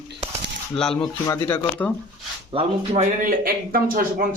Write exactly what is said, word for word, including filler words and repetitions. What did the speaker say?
লালমুখী মাদিটা কত? লালমুখী মাদিটা নিলে একদম ছয়শো।